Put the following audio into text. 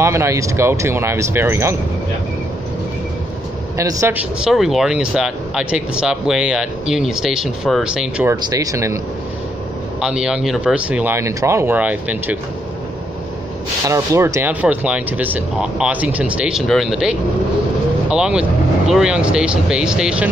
Mom and I used to go to when I was very young. Yeah. And it's so rewarding is that I take the subway at Union Station for St. George Station and on the Yonge University line in Toronto, where I've been to. And our Bloor Danforth line to visit Ossington Station during the day, along with Bloor Yonge Station, Bay Station.